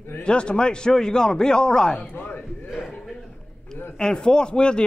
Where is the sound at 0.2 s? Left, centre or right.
Left.